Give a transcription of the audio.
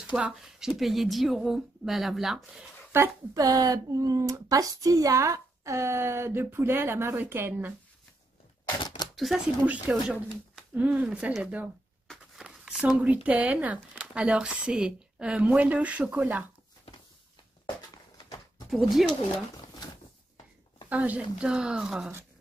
Fois, j'ai payé 10 euros. Ben là, voilà. Pastilla de poulet à la marocaine. Tout ça, c'est bon jusqu'à aujourd'hui. Ça, j'adore. Sans gluten. Alors, c'est moelleux chocolat. Pour 10 euros. Hein. Ah, j'adore.